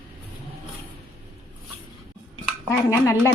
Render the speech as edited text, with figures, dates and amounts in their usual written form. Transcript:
பாருங்க, நல்லா.